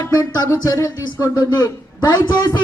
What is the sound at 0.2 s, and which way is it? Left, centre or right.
Speech, left.